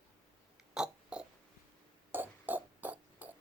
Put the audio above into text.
(no speech)